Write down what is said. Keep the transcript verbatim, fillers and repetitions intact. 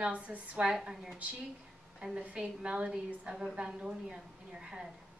Else's sweat on your cheek and the faint melodies of a bandoneon in your head.